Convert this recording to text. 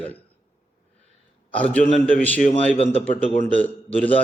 അർജുനന്റെ വിഷയവുമായി ബന്ധപ്പെട്ടുകൊണ്ട്.